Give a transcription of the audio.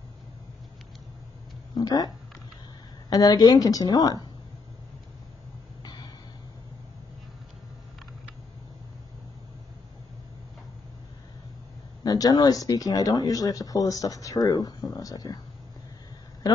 Okay, and then again, continue on. Now, generally speaking, I don't usually have to pull this stuff through. Hold on a second here. I don't